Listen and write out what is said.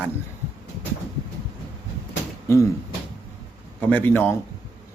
น พ่อแม่พี่น้อง